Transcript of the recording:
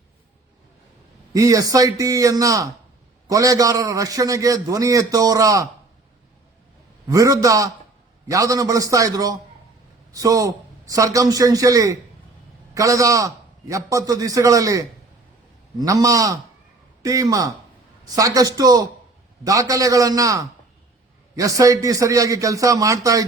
ಈ ಎಸ್ಐಟಿಯನ್ನ ಕೊಲೆಗಾರರ ರಕ್ಷಣೆಗೆ ಧ್ವನಿ ಎತ್ತವರ ವಿರುದ್ಧ ಯಾವುದನ್ನು ಬಳಸ್ತಾ ಇದ್ರು? ಸೊ ಸರ್ಕಮ್ಸ್ಟೆನ್ಷಿಯಲಿ ಕಳೆದ 70 ದಿವಸಗಳಲ್ಲಿ ನಮ್ಮ ಟೀಮ್ ಸಾಕಷ್ಟು ದಾಖಲೆಗಳನ್ನ, ಎಸ್ಐಟಿ ಸರಿಯಾಗಿ ಕೆಲಸ ಮಾಡ್ತಾ.